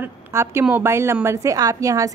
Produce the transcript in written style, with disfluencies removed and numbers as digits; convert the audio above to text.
आपके mobile number से आप यहाँ से।